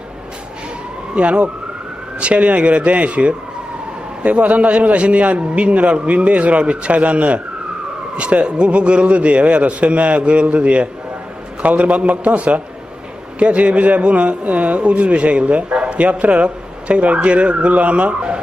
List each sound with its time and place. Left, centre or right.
1.1 s a man's voice: right